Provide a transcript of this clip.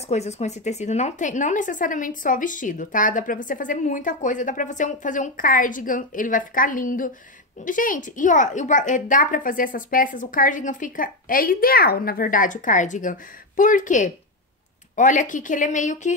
Coisas com esse tecido, não necessariamente só vestido, tá? Dá pra você fazer muita coisa, dá pra você fazer um cardigan, ele vai ficar lindo. Gente, e ó, dá pra fazer essas peças, o cardigan fica... É ideal, na verdade, o cardigan. Por quê? Olha aqui que ele é meio que...